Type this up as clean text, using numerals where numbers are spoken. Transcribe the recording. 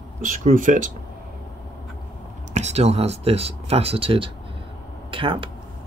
Screw fit. It still has this faceted cap.